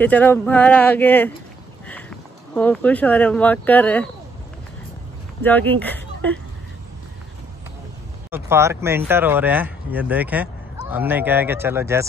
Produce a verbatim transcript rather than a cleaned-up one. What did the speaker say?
चलो बाहर आ गए और खुश हो रहे, वॉक कर रहे, जॉगिंग। पार्क में इंटर हो रहे हैं, ये देखें। हमने कहा कि चलो जैसे।